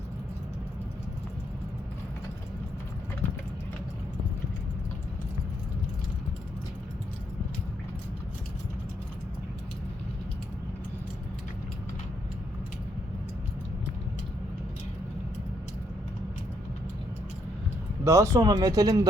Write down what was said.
Daha sonra metalin